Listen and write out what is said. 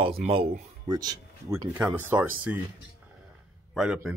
Mold, which we can kind of start see right up in.